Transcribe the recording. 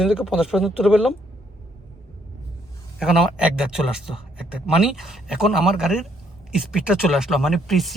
থেকে 50% তুলে ফেললাম। এখন আমার এক দাগ চলে আসলো, এক দাগ মানে এখন আমার গাড়ির স্পিডটা চলে আসলো, মানে।